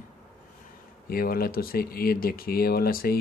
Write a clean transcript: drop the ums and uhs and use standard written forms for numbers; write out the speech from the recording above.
ये वाला तो सही, ये देखिए ये वाला सही।